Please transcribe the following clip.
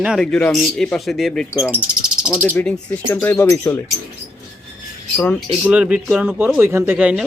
আরেক জোড়া আমি এই পাশে দিয়ে ব্রিড করাবো। আমাদের ব্রিডিং সিস্টেমটা এভাবেই চলে, কারণ এগুলোর ব্রিড করানোর পর ওইখান থেকে আইনে।